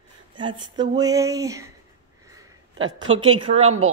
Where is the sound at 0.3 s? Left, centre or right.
Centre.